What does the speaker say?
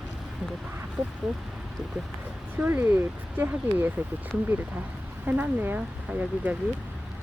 이제 다 뽑고 이렇게 튜울립 축제하기 위해서 이렇게 준비를 다 해놨네요. 다 여기저기.